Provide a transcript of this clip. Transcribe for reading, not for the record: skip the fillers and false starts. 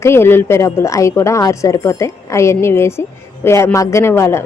ఇంకా ఎల్లుల్లిపాయ రబ్బలు అవి కూడా 6 సరిపోతాయి. అవన్నీ వేసి మగ్గనివ్వాలి.